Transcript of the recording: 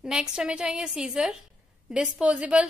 Next हमें चाहिए scissor, disposable.